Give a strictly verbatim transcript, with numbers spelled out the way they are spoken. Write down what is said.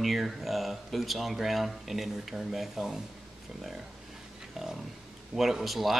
Year, uh, boots on ground, and then return back home from there. Um, what it was like.